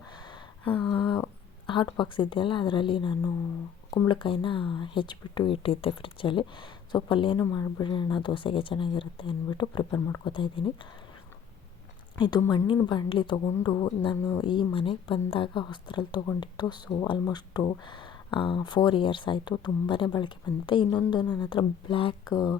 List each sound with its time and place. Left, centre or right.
0.6 s a woman's voice: centre
12.2 s a woman's voice: centre